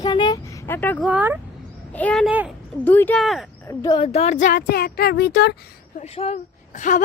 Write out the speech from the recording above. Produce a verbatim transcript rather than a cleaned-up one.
এখানে একটা ঘর, এখানে দুইটা দ- দরজা আছে, একটার ভিতর সব খাবার।